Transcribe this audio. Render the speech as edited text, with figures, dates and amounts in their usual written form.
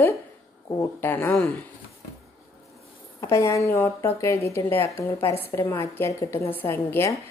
കൂട്ടണം. അപ്പം ഞാൻ നോട്ടൊക്കെ എഴുതിയിട്ടുണ്ട്. അക്കങ്ങൾ പരസ്പരം മാറ്റിയാൽ കിട്ടുന്ന സംഖ്യ.